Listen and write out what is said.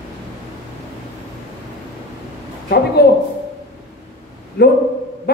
Sabi ko, Lord,